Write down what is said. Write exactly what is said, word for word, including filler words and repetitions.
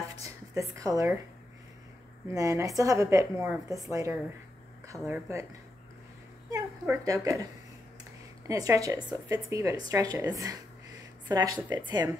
Of this color. And then I still have a bit more of this lighter color, but yeah, it worked out good. And it stretches, so it fits me, but it stretches. So it actually fits him.